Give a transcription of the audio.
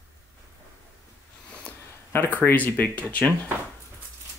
Not a crazy big kitchen.